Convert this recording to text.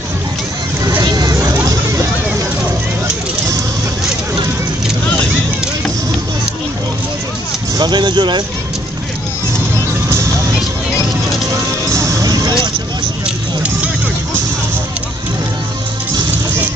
Uważaj na dziurę.